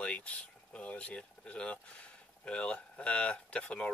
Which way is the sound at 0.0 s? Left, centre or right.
Centre.